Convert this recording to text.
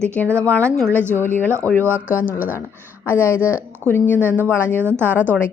ശ്രദ്ധിക്കേണ്ടത് വളഞ്ഞുള്ള ജോലികൾ ഒഴിവാക്കുക എന്നുള്ളതാണ്. അതായത് കുനിഞ്ഞു നിന്ന് വളഞ്ഞു നിന്ന് തറ.